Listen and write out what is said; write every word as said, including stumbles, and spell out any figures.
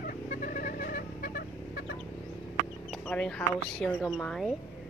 Aring house yung gamay.